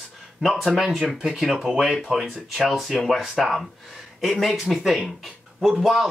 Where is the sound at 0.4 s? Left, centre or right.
Centre.